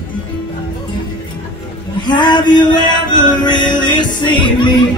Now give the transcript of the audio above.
Have you ever really seen me?